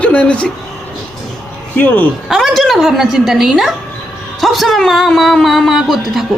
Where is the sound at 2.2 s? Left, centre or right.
Centre.